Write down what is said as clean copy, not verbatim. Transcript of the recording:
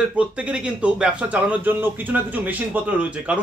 প্রত্যেকেরই কিন্তু ব্যবসা চালানোর জন্য কিছু না কিছু মেশিনপত্র রয়েছে, কারণ।